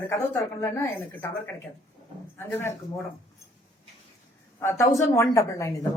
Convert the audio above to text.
கதவு திறக்கணும்னா எனக்கு டவர் கிடைக்காது. அங்கதான் இருக்கு மோடம். 1199 இது.